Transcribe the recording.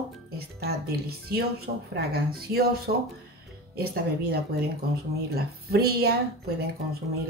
Está delicioso, fragancioso. Esta bebida pueden consumirla fría, pueden consumir.